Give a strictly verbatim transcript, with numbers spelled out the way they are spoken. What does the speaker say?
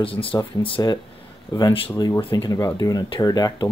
And stuff can sit. Eventually, we're thinking about doing a pterodactyl.